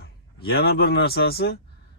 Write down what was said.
Yana bir narsasi.